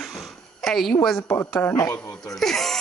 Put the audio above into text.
Hey, you wasn't supposed to turn that. I wasn't supposed to turn that.